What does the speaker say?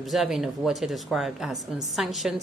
Observing of what he described as unsanctioned.